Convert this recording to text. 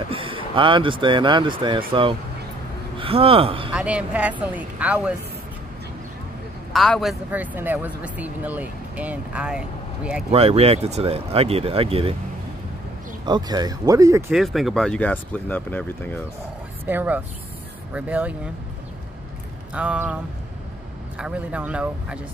I understand. I understand. So, huh. I didn't pass a lick. I was the person that was receiving the lick, and I reacted. Right, reacted to that. I get it. I get it. Okay. What do your kids think about you guys splitting up and everything else? It's been rough. Rebellion. I really don't know. I just